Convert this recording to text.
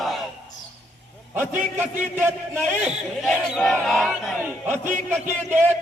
अशी कशी देत नाही, अशी कशी देत.